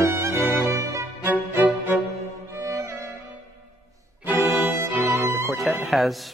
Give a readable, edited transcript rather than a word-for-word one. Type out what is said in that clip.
The quartet has